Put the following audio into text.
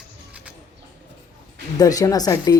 दर्शनासाठी.